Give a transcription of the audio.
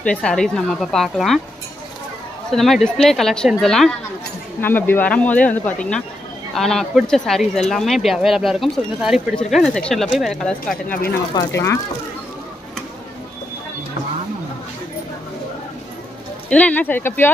Display saris நம்ம இப்போ பார்க்கலாம். ஸோ இந்த மாதிரி டிஸ்பிளே கலெக்ஷன்ஸ் எல்லாம் நம்ம இப்படி வரும்போதே வந்து பார்த்திங்கன்னா நமக்கு பிடிச்ச சாரீஸ் எல்லாமே இப்படி அவைலபிளாக இருக்கும். ஸோ இந்த சாரீ பிடிச்சிருக்கு, அந்த செக்ஷனில் போய் வேறு கலர்ஸ் காட்டுங்க அப்படின்னு நம்ம பார்க்கலாம். இதெல்லாம் என்ன சார்? பியூர்.